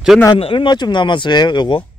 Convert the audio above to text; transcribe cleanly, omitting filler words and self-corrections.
저는 한 얼마쯤 남았어요, 요거?